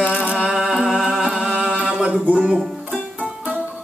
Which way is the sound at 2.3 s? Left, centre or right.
Right.